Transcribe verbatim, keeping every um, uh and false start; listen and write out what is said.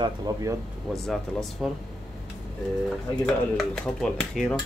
الأبيض، وزعت الأصفر. آه، هاجي بقى للخطوة الأخيرة.